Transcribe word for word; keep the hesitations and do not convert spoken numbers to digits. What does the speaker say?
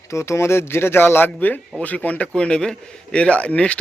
তো তোমাদের যেটা যা লাগবে অবশ্যই কন্ট্যাক্ট করে নেবে। এর নেক্সট।